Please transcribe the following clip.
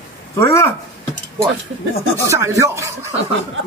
走一个，哇，吓一跳。